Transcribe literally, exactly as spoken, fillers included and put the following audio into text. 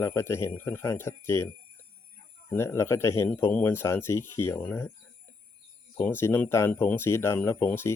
เราก็จะเห็นค่อนข้างชัดเจน นะเราก็จะเห็นผงมวลสารสีเขียวนะ ผงสีน้ำตาล ผงสีดำและผงสี